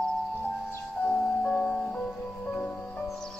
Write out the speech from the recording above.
(no speech)